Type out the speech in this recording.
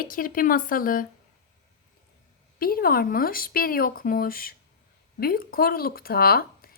Kirpi Masalı. Bir varmış, bir yokmuş. Büyük korulukta.